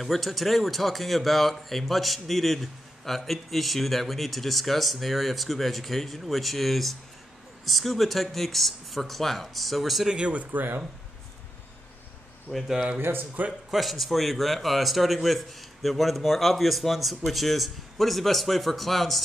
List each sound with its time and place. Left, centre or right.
0.0 s speech: centre
10.0 s speech: right
12.5 s speech: left
13.7 s speech: centre